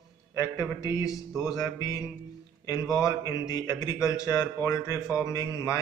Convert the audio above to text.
Activities, those have been involved in the agriculture, poultry farming,